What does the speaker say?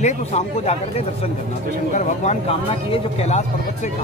तो शाम को जाकर के दर्शन करना। तो शंकर भगवान कामना किए जो कैलाश पर्वत से।